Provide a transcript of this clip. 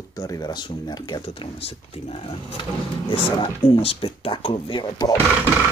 Arriverà sul mercato tra una settimana e sarà uno spettacolo vero e proprio.